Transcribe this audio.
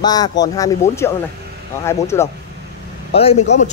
3 còn 24 triệu thôi này. Đó, 24 triệu đồng. Ở đây mình có một